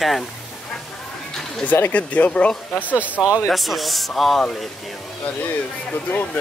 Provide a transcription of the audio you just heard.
Can. Is that a good deal, bro? That's a solid deal. That's a solid deal. That is. Go do it.